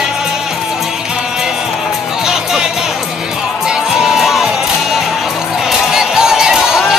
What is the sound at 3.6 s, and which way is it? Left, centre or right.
Music, centre.